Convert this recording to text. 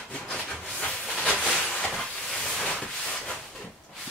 (no speech)